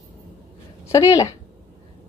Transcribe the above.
ସରିଗଲା।